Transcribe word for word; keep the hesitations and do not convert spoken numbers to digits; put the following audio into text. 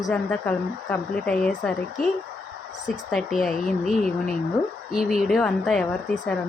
పూజ అంతా కం కంప్లీట్ అయ్యేసరికి six thirty అయ్యింది ఈవినింగ్. ఈ వీడియో అంతా ఎవరు తీశారు?